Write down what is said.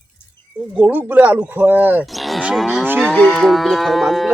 গরু বলে আলু খায়, উশি উশি গরু বলে খায়, মানুষগুলো।